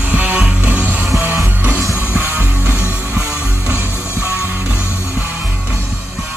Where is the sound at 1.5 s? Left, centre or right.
Right.